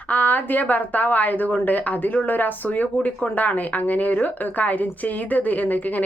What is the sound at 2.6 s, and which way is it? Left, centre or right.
A woman's voice, left.